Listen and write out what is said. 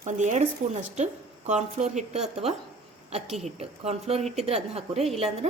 ಒಂದು 2 ಸ್ಪೂನಷ್ಟು ಕಾರ್ನ್ಫ್ಲೋರ್ ಹಿಟ್ಟು ಅಥವಾ ಅಕ್ಕಿ ಹಿಟ್ಟು. ಕಾರ್ನ್ಫ್ಲೋರ್ ಹಿಟ್ಟಿದ್ರೆ ಅದನ್ನ ಹಾಕೋರಿ, ಇಲ್ಲಾಂದ್ರೆ.